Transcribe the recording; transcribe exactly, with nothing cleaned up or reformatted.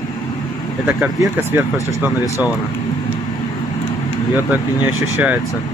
Эта картинка сверху, если что, нарисована. Ее так и не ощущается.